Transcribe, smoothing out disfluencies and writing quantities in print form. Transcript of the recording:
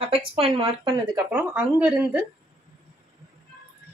Apex point mark பண்ணதுக்கப்புறம் அங்கேருந்து